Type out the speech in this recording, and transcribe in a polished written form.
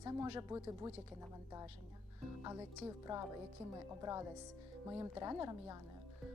Це може бути будь-яке навантаження, але ті вправи, які ми обрали з моїм тренером Яною,